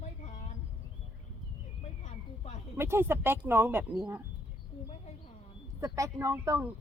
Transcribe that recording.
ไม่ผ่าน ไม่ผ่านกูไป ไม่ใช่สเปคน้องแบบเนี้ย กูไม่ให้ผ่าน สเปคน้องต้อง